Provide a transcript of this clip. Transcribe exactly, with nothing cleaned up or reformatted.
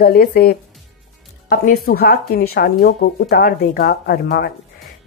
गले से अपने सुहाग की निशानियों को उतार देगा अरमान।